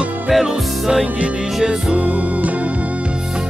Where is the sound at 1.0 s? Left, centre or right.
Right.